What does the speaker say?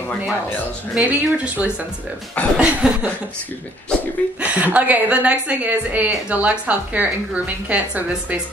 Like my nails hurt. Maybe you were just really sensitive. Excuse me. Excuse me. Okay, the next thing is a deluxe healthcare and grooming kit. So this basically